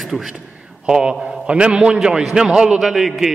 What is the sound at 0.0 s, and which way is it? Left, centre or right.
A man's voice, centre.